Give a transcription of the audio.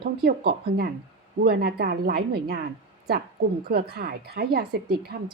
ท่องเที่ยวเกาะพะงันบูรณาการหลายหน่วยงาน จับกลุ่มเครือข่ายค้ายาเสพติดข้าม